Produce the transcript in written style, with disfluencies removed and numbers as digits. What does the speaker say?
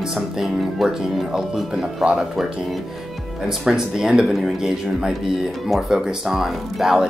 Something working, a loop in the product working. And sprints at the end of a new engagement might be more focused on validating.